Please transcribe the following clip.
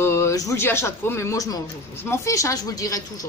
Je vous le dis à chaque fois, mais moi je m'en fiche, hein, je vous le dirai toujours.